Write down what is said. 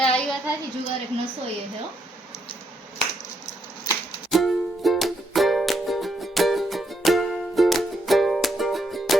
આ વાત સાચી, જુગાર એક નશો એ છે હો.